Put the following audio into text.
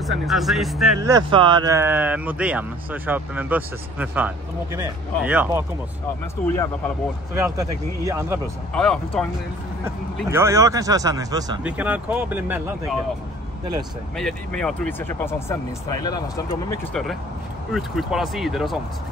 Alltså istället för modem så köper vi en buss istället för. De åker med. Ja. Bakom oss. Ja, med en stor jävla parabol. Så vi alltid har täckning i andra bussen. Ja, vi tar en linje. Jag kan köra sändningsbussen. Vi kan ha en kabel emellan, tänker jag. Det löser sig. Men jag tror vi ska köpa en sån sändningstrailer annars. De är mycket större. Utskjutbara sidor och sånt.